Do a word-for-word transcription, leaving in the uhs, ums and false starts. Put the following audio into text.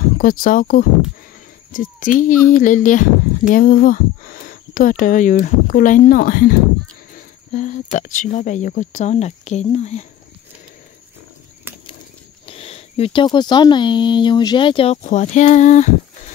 Cô cháu cô chỉ chỉ lấy lia lia vô tôi trời dù cô lấy nọ ta chỉ là bây giờ cô cháu là cái nọ dù cho cô cháu này dùng rẻ cho khóa thế.